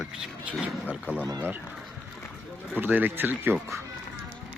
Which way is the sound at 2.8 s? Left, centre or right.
Right.